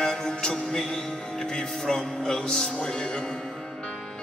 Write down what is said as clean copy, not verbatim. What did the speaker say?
Who took me to be from elsewhere.